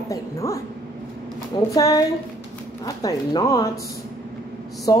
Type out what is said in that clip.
I think not. Okay? I think not. So.